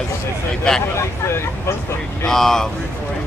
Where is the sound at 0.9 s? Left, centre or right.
Left.